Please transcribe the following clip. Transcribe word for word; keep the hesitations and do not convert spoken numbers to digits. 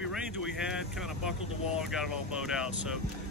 Rains we had kind of buckled the wall and got it all bowed out. So.